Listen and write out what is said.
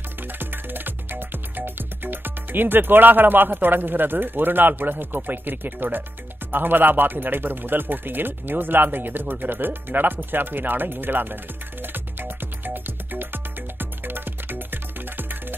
இன்று கோலாகலமாக தொடங்குகிறது ஒருநாள் உலகக்கோப்பை கிரிக்கெட் தொடர். அகமதாபாத்தில் நடைபெறும் முதல் போட்டியில் நியூசிலாந்தை எதிர்கொள்கிறது நடப்பு சாம்பியனான இங்கிலாந்து அணி.